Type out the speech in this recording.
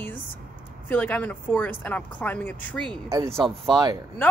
Feel like I'm in a forest and I'm climbing a tree. And it's on fire. No.